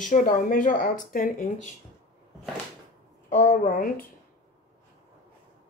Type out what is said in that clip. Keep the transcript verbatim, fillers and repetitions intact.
Shoulder, I'll measure out ten inch all round.